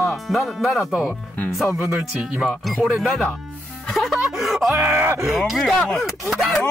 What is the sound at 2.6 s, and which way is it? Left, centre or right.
Speech, centre.